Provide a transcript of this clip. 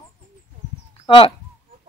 Thôi.